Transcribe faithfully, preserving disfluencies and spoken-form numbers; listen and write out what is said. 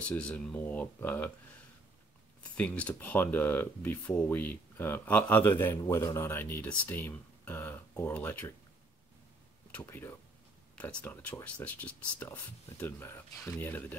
And more uh, things to ponder before we, uh, other than whether or not I need a steam uh, or electric torpedo. That's not a choice. That's just stuff. It doesn't matter in the end of the day.